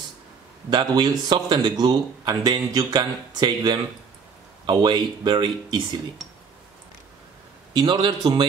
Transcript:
That will soften the glue and then you can take them away very easily. In order to make